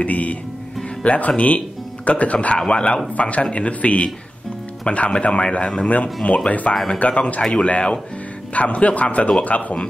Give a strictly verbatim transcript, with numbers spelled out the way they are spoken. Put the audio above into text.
ดี และคราวนี้ก็เกิดคำถามว่าแล้วฟังก์ชัน เอ็น เอฟ ซี มันทำไปทำไมล่ะมันเมื่อโหมด Wi-Fi มันก็ต้องใช้อยู่แล้ว ทำเพื่อความสะดวกครับผม